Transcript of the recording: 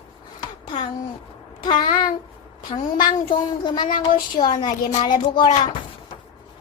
방, 방, 방방 좀 그만하고 시원하게 말해보거라.